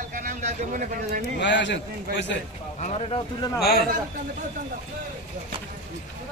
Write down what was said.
ভাই আসেন, হয়েছে। আমার এটাও তুলে না। ভাই।